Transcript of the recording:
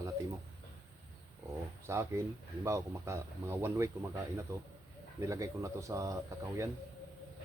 Mga timo. O sa akin, halimbawa kung mga 1 week kumakain na to, nilagay ko na to sa kakahuyan.